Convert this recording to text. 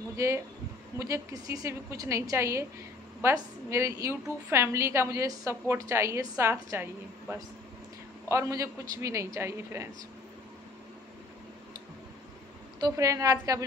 मुझे किसी से भी कुछ नहीं चाहिए, बस मेरे यूट्यूब फैमिली का मुझे सपोर्ट चाहिए, साथ चाहिए बस, और मुझे कुछ भी नहीं चाहिए फ्रेंड्स। तो फ्रेंड आज का।